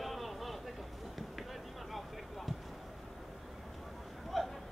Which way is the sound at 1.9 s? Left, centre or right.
Centre.